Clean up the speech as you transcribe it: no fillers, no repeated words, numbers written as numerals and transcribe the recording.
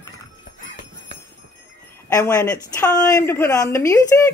And when it's time to put on the music,